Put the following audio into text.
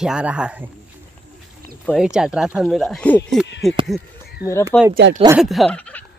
जा रहा है, पैर चाट रहा था मेरा, मेरा पैर चाट रहा था।